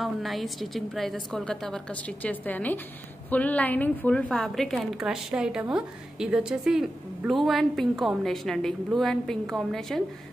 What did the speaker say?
ఉన్నాయి stitching prices Kolkata work stitch చేస్తే అని. Full lining, full fabric and crushed item. ఇది వచ్చేసి blue and pink combination అండి. Blue and pink combination.